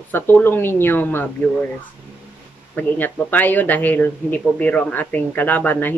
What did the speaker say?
Sa tulong ninyo, mga viewers. Mag-ingat po tayo dahil hindi po biro ang ating kalaban na.